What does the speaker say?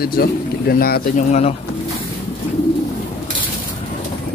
So, tignan natin yung ano.